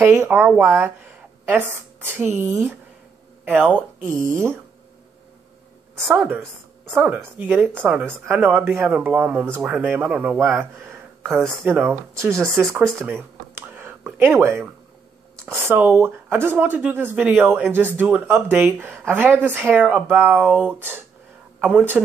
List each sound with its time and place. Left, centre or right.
0.0 s speech: right
0.6 s a sound: right
1.5 s speech: right
6.0 s speech: right
10.3 s speech: right
12.4 s speech: centre
13.0 s a sound: right
15.6 s a man's voice: right